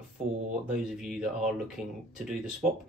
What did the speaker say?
for those of you that are looking to do the swap.